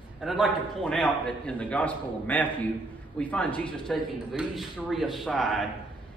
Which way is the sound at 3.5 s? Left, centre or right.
Left.